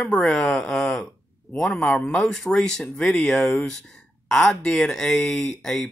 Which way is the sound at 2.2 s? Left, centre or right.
Centre.